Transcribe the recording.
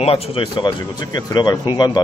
맞춰져 있어가지고 집게 들어갈 공간도